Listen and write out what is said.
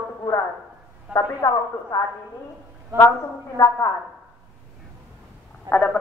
Teguran. Tapi kalau untuk saat ini langsung tindakan. Ada.